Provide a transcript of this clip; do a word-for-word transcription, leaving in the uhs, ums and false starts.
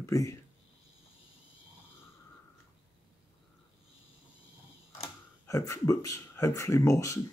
Be hope, whoops, hopefully more.